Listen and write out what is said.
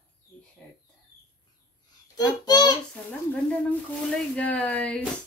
T-shirt. Tapos, alam, ganda ng kulay, guys.